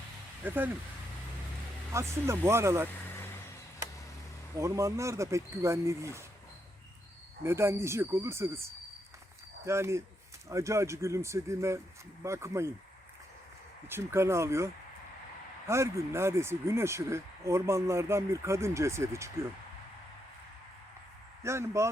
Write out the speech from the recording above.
Efendim, aslında bu aralar ormanlar da pek güvenli değil. Neden diyecek olursanız, yani acı acı gülümsediğime bakmayın. İçim kan ağlıyor. Her gün neredeyse gün aşırı ormanlardan bir kadın cesedi çıkıyor. Yani bazı